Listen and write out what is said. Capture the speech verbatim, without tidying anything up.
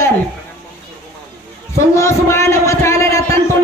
So Allah subhanahu wa ta'ala na tanto.